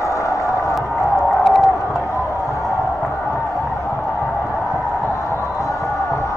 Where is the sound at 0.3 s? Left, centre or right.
Left.